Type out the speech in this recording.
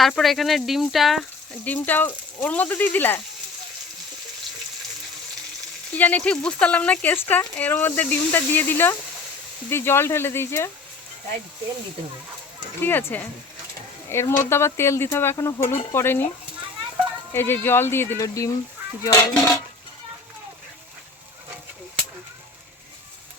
তারপরে এখানে ডিমটাও ওর মধ্যে দিয়ে দিলা, কি জানি ঠিক বুঝতে পারলাম না কেসটা। এর মধ্যে ডিমটা দিয়ে দিল, দিয়ে জল ঢেলে দিয়েছে। তাই তেল দিতে হবে। ঠিক আছে, এর মধ্যে আবার তেল দিতে হবে, এখনো হলুদ পড়েনি। এই যে জল দিয়ে দিল, ডিম জল।